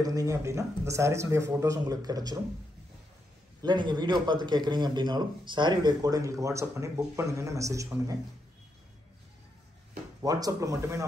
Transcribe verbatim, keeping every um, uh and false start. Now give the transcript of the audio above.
இருந்தீங்க அப்படின்னா இந்த சாரீஸுடைய ஃபோட்டோஸ் உங்களுக்கு கிடச்சிரும். இல்லை நீங்கள் வீடியோ பார்த்து கேட்குறீங்க அப்படின்னாலும் சாரியுடைய கோடை எங்களுக்கு வாட்ஸ்அப் பண்ணி புக் பண்ணுங்கன்னு மெசேஜ் பண்ணுங்கள். வாட்ஸ்அப்பில் மட்டுமே நான்.